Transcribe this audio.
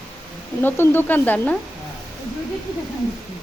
নতুন দোকানদার না?